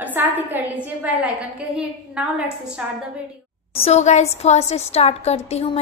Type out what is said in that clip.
और साथ ही कर लीजिए बेल आइकन के hit. Now let's start the video. So guys, first start करती हूँ मैं।